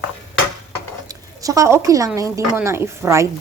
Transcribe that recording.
Tsaka okay lang na hindi mo na i-fried.